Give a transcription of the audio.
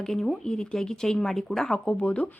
ನೀವು ಈ ರೀತಿಯಾಗಿ ಚೇಂಜ್ ಮಾಡಿ ಕೂಡ ಹಾಕೋಬೋದು.